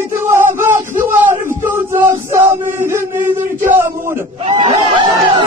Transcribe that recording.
توافقت وعرفت تخصامي ذني ذي الكامون.